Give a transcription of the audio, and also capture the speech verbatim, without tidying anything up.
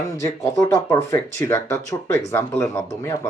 যে কতটা পারফেক্ট ছিল একটা ছোট্ট এক্সাম্পলের মাধ্যমে আপনাদের।